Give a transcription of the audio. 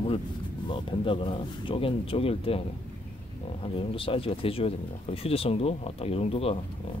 나무를 뭐 벤다거나 쪼갤 때 한 요 정도 사이즈가 돼줘야 됩니다. 그리고 휴대성도 딱 요 정도가.